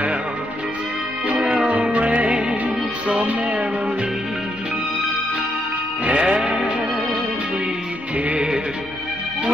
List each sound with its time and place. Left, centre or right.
1.3 s music: right
6.0 s music: right